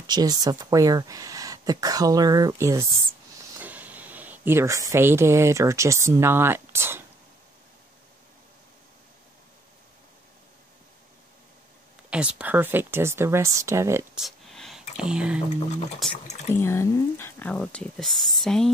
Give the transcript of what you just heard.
Of where the color is either faded or just not as perfect as the rest of it. And then I will do the same.